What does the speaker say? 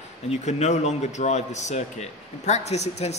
and you can no longer drive the circuit. In practice, it tends